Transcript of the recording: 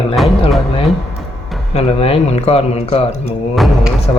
ไหมอร่อยไหม อร่อยไหมหมุนก่อนหมุนก่อนหมุนหมุนส